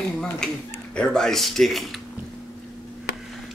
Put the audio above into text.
Hey, monkey. Everybody's sticky.